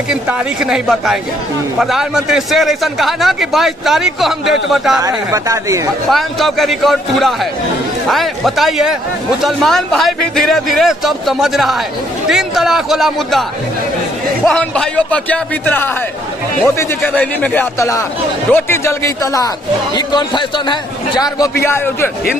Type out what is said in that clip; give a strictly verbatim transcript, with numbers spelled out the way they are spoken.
लेकिन तारीख नहीं बताएंगे। प्रधानमंत्री शेर ऐसा कहा ना कि बाईस तारीख को हम डेट बता रहे हैं, बता दिए। पाँच सौ का रिकॉर्ड पूरा है। है बताइए, मुसलमान भाई भी धीरे धीरे सब समझ रहा है। तीन तलाक वाला मुद्दा, बहन भाइयों पर क्या बीत रहा है। मोदी जी के रैली में गया तलाक, रोटी जल गई तलाक, ये कौन फैशन है? चार गो बियाह।